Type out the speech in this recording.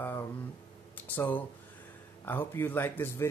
So I hope you like this video.